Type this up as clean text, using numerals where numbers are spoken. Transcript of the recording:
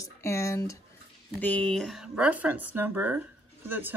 And the reference number for the